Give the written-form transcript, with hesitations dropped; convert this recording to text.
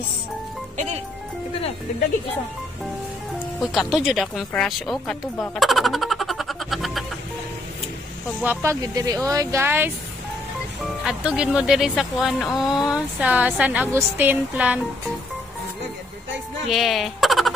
Eh, di, ito na, dagdagig isa. Uy, kato jud akong crush oh, kato ba kato oh. Pagwapa gyud diri oy, guys. Adto gyud mo diri sa kuan oh, sa San Agustin Plant. Advertise na. Yeah.